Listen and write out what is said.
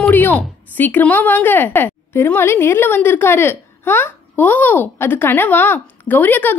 முடியும். சீக்கிரமா வாங்க. பெருமாளே நேர்ல வந்திருக்காரு. ஆ, ஓஹோ, அது கனவா? கௌரி அக்கா.